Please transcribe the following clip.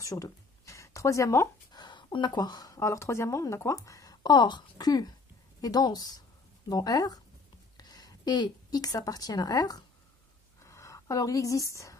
Sur 2. Troisièmement, on a quoi? Alors, troisièmement, on a quoi? Or, Q est dense dans R et X appartient à R. Alors, il existe.